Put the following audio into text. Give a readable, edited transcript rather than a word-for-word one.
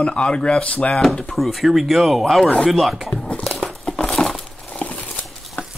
Autograph slabbed proof. Here we go. Howard, good luck.